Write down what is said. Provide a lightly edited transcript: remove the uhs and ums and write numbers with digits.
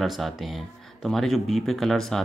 Colours आते हैं। तो हमारे जो बी पे कलर्स आते